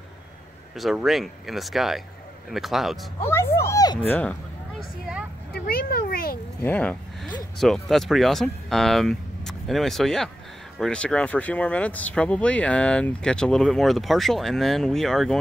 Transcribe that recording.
There's a ring in the sky, in the clouds. Oh, I see it! Yeah. I see that. The rainbow ring. Yeah. So that's pretty awesome. Anyway, so yeah, we're going to stick around for a few more minutes probably and catch a little bit more of the partial, and then we are going.